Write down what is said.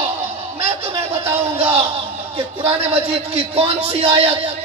मैं तुम्हें बताऊंगा कि कुरान मजीद की कौन सी आयत।